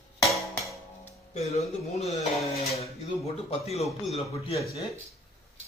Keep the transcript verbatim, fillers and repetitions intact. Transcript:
இப்போ இதில் வந்து மூணு இதுவும் போட்டு பத்து கிலோ உப்பு இதில் கொட்டியாச்சு.